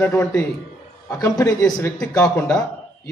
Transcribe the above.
అటువంటి అకంపెనీ చేసే వ్యక్తికి కాకుండా.